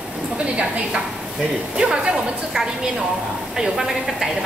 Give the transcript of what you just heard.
我跟你讲，可以搭。可以。就好像我们吃咖喱面哦，它有放那个个仔的嘛。